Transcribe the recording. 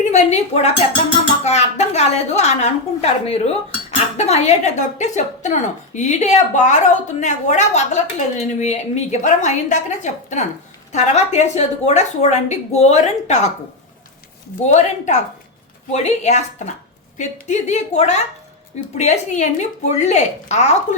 ఇవన్నీ కూడా పెద్దమ్మ మాకు అర్థం కాలేదు అని అనుకుంటారు మీరు. అర్థం అయ్యేటట్టే చెప్తున్నాను. ఈడే బారు అవుతున్నా కూడా వదలట్లేదు నేను, మీకు వివరం అయిన దాకానే చెప్తున్నాను. తర్వాత వేసేది కూడా చూడండి, గోరింటాకు పొడి వేస్తున్నా. ప్రతిదీ కూడా ఇప్పుడు వేసినవన్నీ పొళ్ళే, ఆకులు.